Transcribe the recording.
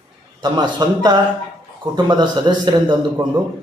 ತಮ್ಮ ಸ್ವಂತ ಕುಟುಂಬದ ಸದಸ್ಯರೆಂದು ಅಂದುಕೊಂಡು.